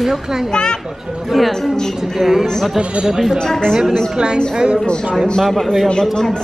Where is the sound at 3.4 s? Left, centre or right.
Left.